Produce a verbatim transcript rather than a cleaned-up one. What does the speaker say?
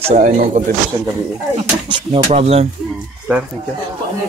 Sa imong contribution gabi. No problem. Sir, thank you.